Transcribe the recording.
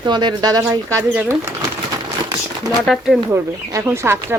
তোমাদের দাদাভাই কাজে যাবে, 9টার ট্রেন ধরবে, এখন 7টা।